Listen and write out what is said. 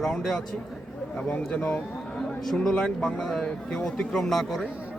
গ্রাউন্ডে আছি এবং যেন শূন্য লাইন বাংলা কেউ অতিক্রম না করে।